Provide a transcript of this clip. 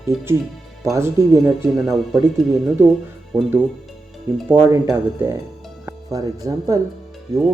ಹೆಚ್ಚು ಪಾಸಿಟಿವ್ ಎನರ್ಜಿನ ನಾವು ಪಡಿತೀವಿ ಅನ್ನೋದು ಒಂದು ಇಂಪಾರ್ಟೆಂಟ್ ಆಗುತ್ತೆ. For example, 7.